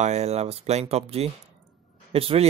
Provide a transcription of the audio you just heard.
While I was playing PUBG. It's really